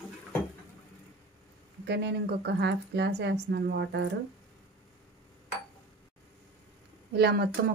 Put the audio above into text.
ఇక్కడ నేను ఇంకొక హాఫ్ గ్లాస్ వేస్తున్నాను వాటరు. ఇలా మొత్తం.